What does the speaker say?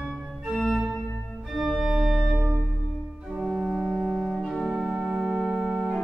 (no speech)